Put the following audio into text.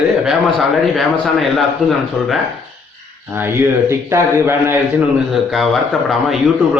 Famous, already ஃபேமஸான எல்லாத்துக்கும் நான் சொல்கிறேன். டிக்டாக் பேன் ஆயிடுச்சுன்னு ஒன்று வருத்தப்படாமல் யூடியூப்பில்.